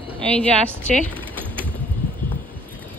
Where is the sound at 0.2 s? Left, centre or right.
Centre.